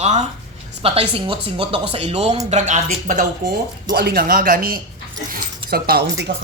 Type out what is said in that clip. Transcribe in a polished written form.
Ah, patay singot-singot na ko sa ilong, drug addict ba daw ko? Do alinga nga gani. Sagpaon ti ka.